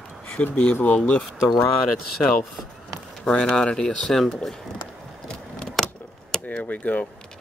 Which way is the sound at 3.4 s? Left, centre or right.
Centre.